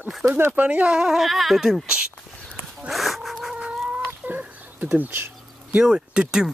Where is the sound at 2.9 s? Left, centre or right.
Centre.